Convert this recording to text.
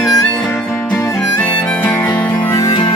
(no speech)